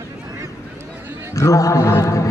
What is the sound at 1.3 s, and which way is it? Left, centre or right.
Speech, left.